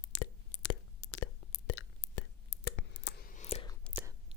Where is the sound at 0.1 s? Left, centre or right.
Left.